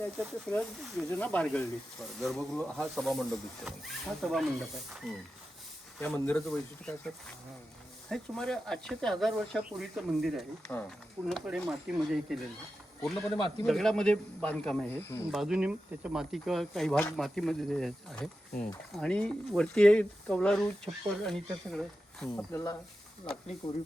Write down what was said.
याच्यात ते सगळ्या योजना बारगळली. बरं, गर्भगृह हा सभामंडप दिसतो मला. हा सभामंडप आहे. या मंदिराचं वैशिष्ट्य काय सर? हे सुमारे 800 ते 1000 वर्षापूर्वीचं मंदिर आहे. पूर्णपणे मातीमध्ये हे केलेलं आहे. पूर्णपणे माती. दगडामध्ये बांधकाम आहे हे. बाजूने त्याच्या माती किंवा काही भाग मातीमध्ये आहे आणि वरती हे कौलारू छप्पर आणि ते सगळं आपल्याला लाकडी कोरीव.